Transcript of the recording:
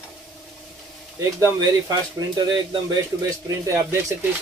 एकदम very fast printer है, एकदम best to best print है। आप देख सकते हैं।